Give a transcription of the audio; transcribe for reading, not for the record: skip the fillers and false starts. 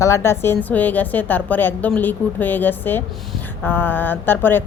কালারটা চেঞ্জ হয়ে গেছে, তারপরে একদম লিকুইড হয়ে গেছে। তারপরে।